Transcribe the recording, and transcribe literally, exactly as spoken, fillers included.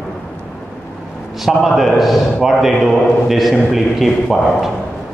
Some others, what they do, they simply keep quiet.